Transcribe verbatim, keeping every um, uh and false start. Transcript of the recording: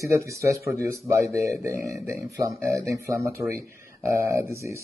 Oxidative stress produced by the, the, the, infl- uh, the inflammatory uh, disease.